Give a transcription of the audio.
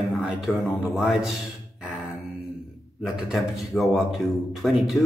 I turn on the lights and let the temperature go up to 22.